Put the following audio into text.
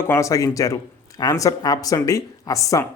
కొనసాగించారు? Answer option D Assam.